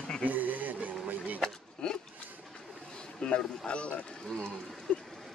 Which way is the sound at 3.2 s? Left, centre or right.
Left.